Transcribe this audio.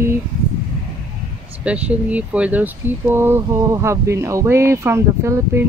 Especially for those people who have been away from the Philippines.